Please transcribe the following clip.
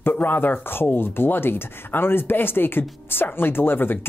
but rather cold-blooded, and on his best day could certainly deliver the